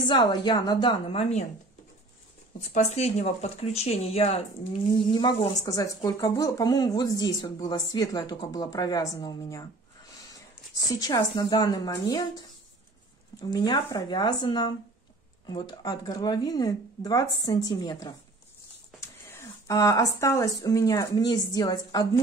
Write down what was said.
Вязала я на данный момент, вот с последнего подключения, я не могу вам сказать, сколько было. По-моему, вот здесь вот было светлое, только было провязано у меня. Сейчас на данный момент у меня провязано вот от горловины 20 сантиметров. А осталось у меня мне сделать одну.